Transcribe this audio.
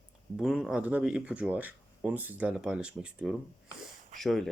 Bunun adına bir ipucu var. Onu sizlerle paylaşmak istiyorum. Şöyle.